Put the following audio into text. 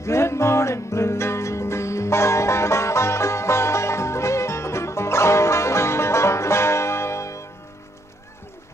Good morning, blue.